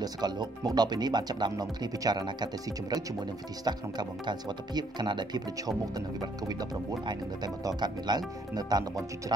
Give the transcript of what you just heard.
លើសកលលោកមកដល់ពេលនេះបានចាប់ផ្ដើមនាំគ្នាពិចារណាកាន់តែស៊ីជម្រៅជាមួយនឹងវិធីសាស្ត្រក្នុងការបង្កើនសុវត្ថិភាពខណៈដែលភាពប្រឈមមុខទៅនឹងវិបត្តិ COVID-19 អាចនឹងនៅតែបន្តកើតមានឡើងនៅតាមតំបន់ជាច្រើន។